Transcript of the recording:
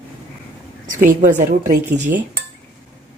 इसको एक बार ज़रूर ट्राई कीजिए।